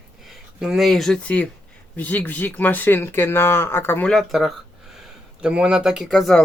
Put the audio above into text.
Ну, в неї ж оці вжік-вжік машинки на акумуляторах. Тому вона так і казала.